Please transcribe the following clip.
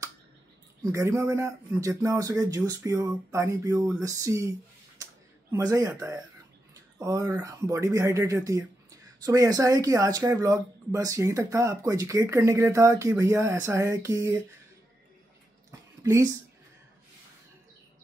गरिमा में ना जितना हो सके जूस पियो, पानी पियो, लस्सी, मज़ा ही आता है यार, और बॉडी भी हाइड्रेट रहती है। सो भाई ऐसा है कि आज का ये व्लॉग बस यहीं तक था, आपको एजुकेट करने के लिए था कि भैया ऐसा है कि प्लीज़।